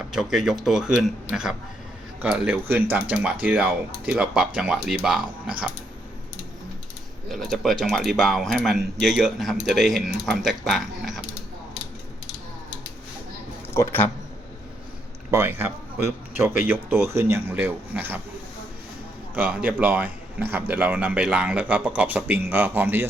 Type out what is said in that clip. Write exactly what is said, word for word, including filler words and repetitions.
โช้คจะยกตัวขึ้นนะครับ ก็เร็วขึ้นตามจังหวะที่เราที่เราปรับจังหวะ rebound นะครับ เดี๋ยวเราจะเปิดจังหวะ rebound ให้มันเยอะๆนะครับ จะได้เห็นความแตกต่างนะครับ กดครับ ปล่อยครับปึ๊บโช้คก็ยกตัวขึ้นอย่างเร็วนะครับ ก็เรียบร้อยนะครับ เดี๋ยวเรานำไปล้างแล้วก็ประกอบสปริงก็พร้อมที่จะ